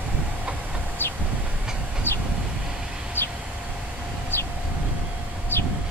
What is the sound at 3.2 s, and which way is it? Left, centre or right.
Vehicle, left.